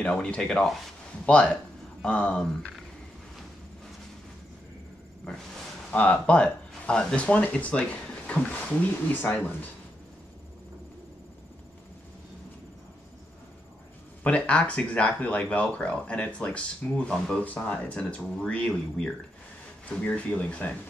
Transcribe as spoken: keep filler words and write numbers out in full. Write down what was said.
You know, when you take it off. But, um, uh, but, uh, this one, it's like completely silent. But it acts exactly like Velcro, and it's like smooth on both sides, and it's really weird. It's a weird feeling thing.